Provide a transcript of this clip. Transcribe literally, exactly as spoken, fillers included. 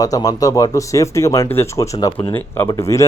తర్వాత మనతో పాటు సేఫ్టీగా మన ఇంటికి తెచ్చుకోవచ్చు ఆ పుంజుని. కాబట్టి వీలైన.